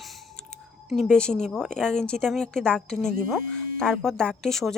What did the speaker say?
বেশি নিব। 1 ইঞ্চিতে আমি একটি দাগ টেনে দিব। তারপর দাগটি সোজা।